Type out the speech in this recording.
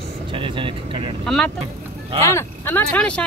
ڇڏي ڇڏي ڪڍڻ. اما تو کڻ، اما کڻ.